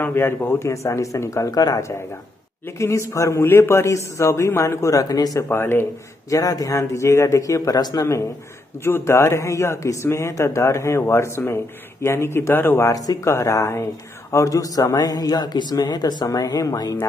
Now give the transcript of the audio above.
ब्याज बहुत ही आसानी से निकल कर आ जाएगा। लेकिन इस फार्मूले पर इस सभी मान को रखने से पहले जरा ध्यान दीजिएगा। देखिए प्रश्न में जो दर है यह किसमें है, तो दर है वर्ष में, यानी कि दर वार्षिक कह रहा है। और जो समय है यह किसमें है, तो समय है महीना।